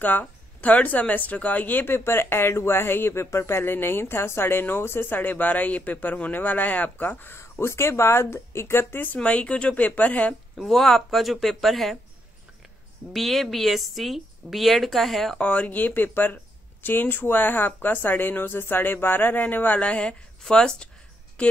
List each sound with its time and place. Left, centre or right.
0.0 s speech: left
7.6 s speech: left
9.1 s speech: left
10.5 s a woman's voice: centre
13.1 s a woman's voice: centre
15.3 s a woman's voice: left